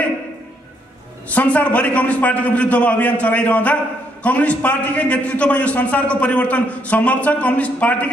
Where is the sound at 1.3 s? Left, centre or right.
Left.